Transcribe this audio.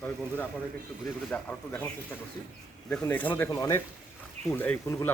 তবে বন্ধুরা, আপনাদেরকে একটু ঘুরে ঘুরে আর একটু দেখানোর চেষ্টা করছি। দেখুন, এখানেও দেখুন অনেক ফুল, এই ফুলগুলো।